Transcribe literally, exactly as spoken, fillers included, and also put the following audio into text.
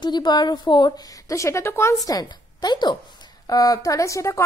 To the power four, তো সেটা তো কনস্ট্যান্ট, তাই তো? তাহলে সেটা।